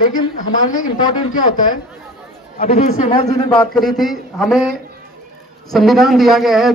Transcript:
लेकिन हमारे लिए इम्पोर्टेंट क्या होता है, अभी भी सेमवाल जी ने बात करी थी, हमें संविधान दिया गया है।